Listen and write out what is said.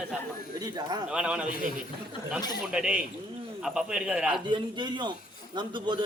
வெடிட்டா? வேணாம் வேணாம், வை வை வை. நம்பு போண்டா டேய், அப்பப்ப எடுக்காதடா. அது எனக்கு தெரியும், நம்பு போது.